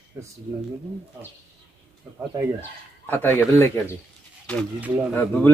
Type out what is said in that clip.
Siz bilan yurdimmi? Ha. Pataga. Pataga birga kirdik. Bu bilan. Ha, bu.